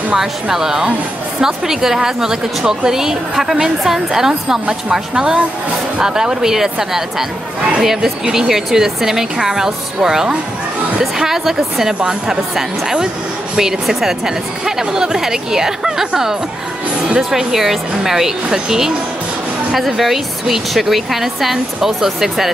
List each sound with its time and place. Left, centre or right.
0.1 s a woman's voice: centre